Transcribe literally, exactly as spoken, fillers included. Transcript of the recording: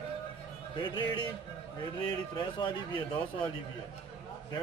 Battery एड़ी battery एड़ी त्रै सौ वाली भी है, दो सौ वाली भी है।